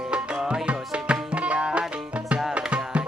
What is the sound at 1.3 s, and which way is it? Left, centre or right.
Tabla, right.